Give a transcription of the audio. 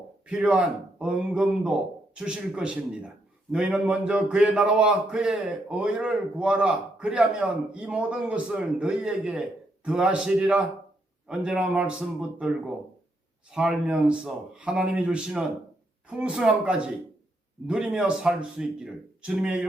필요한 언금도 주실 것입니다. 너희는 먼저 그의 나라와 그의 의를 구하라. 그리하면 이 모든 것을 너희에게 더하시리라. 언제나 말씀 붙들고 살면서 하나님이 주시는 풍성함까지 누리며 살 수 있기를 주님의 이름.